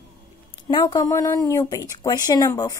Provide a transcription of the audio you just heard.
Now come on new page. Question number